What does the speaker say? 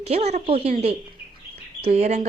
வரப்போகின்றேன். துயரங்கள்.